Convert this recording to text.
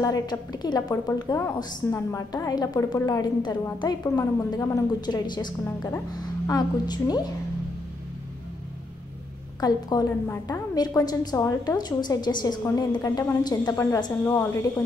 చల్లారేటప్పటికి ఇలా పొడి పొడిగా వస్తుందన్నమాట. ఇలా పొడి పొడిలాడిన తర్వాత ఇప్పుడు మనం ముందుగా గుజ్జు రెడీ చేసుకున్నాం కదా, ఆ గుజ్జుని కలుపుకోవాలన్నమాట. మీరు కొంచెం సాల్ట్ చూసి అడ్జస్ట్ చేసుకోండి, ఎందుకంటే మనం చింతపండు రసంలో ఆల్రెడీ కొంచెం